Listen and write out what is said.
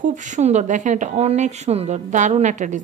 খুব সুন্দর, দেখেন এটা অনেক সুন্দর, দারুণ একটা ডিজাইন।